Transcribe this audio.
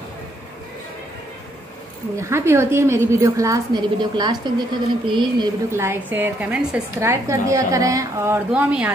तो यहाँ पे होती है मेरी वीडियो क्लास। मेरी वीडियो क्लास तक देखा करें प्लीज़। मेरी वीडियो को like, share, comment, subscribe कर दिया करें और दुआ में याद।